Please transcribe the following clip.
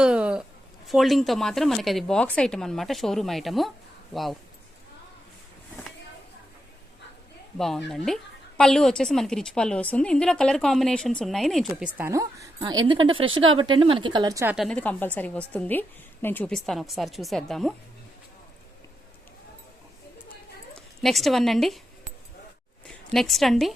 ఫోల్డింగ్తో మాత్రం మనకి అది బాక్స్ ఐటమ్ అనమాట, showroom item. Wow, బాగుందండి. పళ్ళు వచ్చేసి మనకి రిచ్ పళ్ళు వస్తుంది. ఇందులో కలర్ కాంబినేషన్స్ ఉన్నాయి, నేను చూపిస్తాను. ఎందుకంటే ఫ్రెష్ కాబట్టి అండి మనకి కలర్ చార్ట్ అనేది కంపల్సరీ వస్తుంది. నేను చూపిస్తాను, ఒకసారి చూసేద్దాము. నెక్స్ట్ వన్ అండి. నెక్స్ట్ అండి.